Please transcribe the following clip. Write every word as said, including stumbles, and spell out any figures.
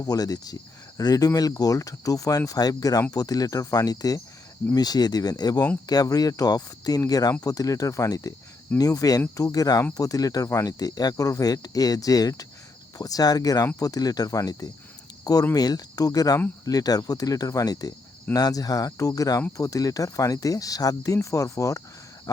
বলে দিচ্ছি। Ridomil Gold two point five gram প্রতি লিটার পানিতে মিশিয়ে দিবেন এবং ক্যাব্রিয়ে টপ তিন গ্রাম প্রতি লিটার পানিতে, নিউপেন টু গ্রাম প্রতি লিটার পানিতে, অ্যাক্রোভেট এ জেড চার গ্রাম প্রতি লিটার পানিতে, কোরমিল টু গ্রাম লিটার প্রতি লিটার পানিতে, নাজহা টু গ্রাম প্রতি লিটার পানিতে সাত দিন পর পর।